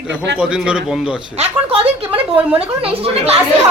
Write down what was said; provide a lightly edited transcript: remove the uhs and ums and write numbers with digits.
এখন কদিন ধরে বন্ধ আছে? এখন কদিন কি মানে মনে করুন এই সেশনে ক্লাসই।